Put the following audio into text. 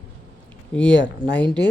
Year 19.